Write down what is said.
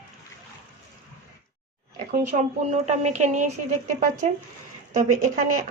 এখন সম্পূর্ণটা মেখে নিয়েছি, দেখতে পাচ্ছেন। তবে এখানে